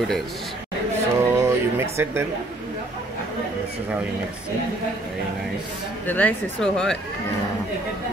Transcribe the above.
It is. So you mix it then. This is how you mix it. Very nice. The rice is so hot. Yeah.